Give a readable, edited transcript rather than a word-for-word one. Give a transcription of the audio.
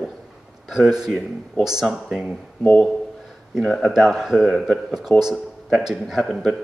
Perfume or something more, you know, about her, but of course that didn't happen. But